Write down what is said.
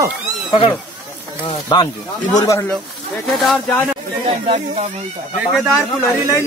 पकड़ो, बांध दो। ये बोरी बाहर लो। ठेकेदार जान, ठेकेदार कुल्हरी।